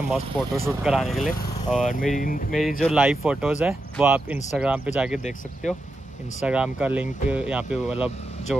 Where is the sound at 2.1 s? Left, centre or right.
Centre.